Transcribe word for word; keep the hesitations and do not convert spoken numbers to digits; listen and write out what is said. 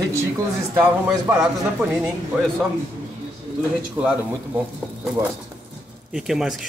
Retículas estavam mais baratas na Panini, hein? Olha só. Tudo reticulado, muito bom. Eu gosto. E o que mais que